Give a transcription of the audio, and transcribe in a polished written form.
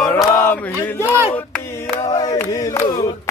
Ram হিলুটি।